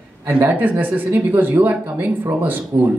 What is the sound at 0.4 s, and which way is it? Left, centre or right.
A man's voice, right.